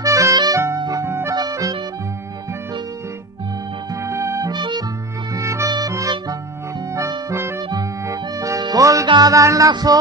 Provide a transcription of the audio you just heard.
Colgada en la